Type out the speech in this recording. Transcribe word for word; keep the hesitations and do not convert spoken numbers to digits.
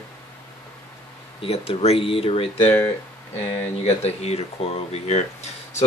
You got the radiator right there, and you got the heater core over here. So.